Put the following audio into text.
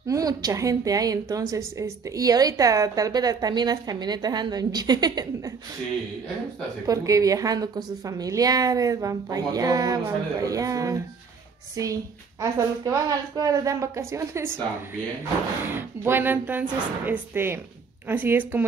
Mucha gente hay, entonces, y ahorita tal vez también las camionetas andan llenas. Sí, eso está seguro. Porque viajando con sus familiares, van para allá, van para allá. Sí, hasta los que van a la escuela les dan vacaciones. También. Bueno, entonces, así es como.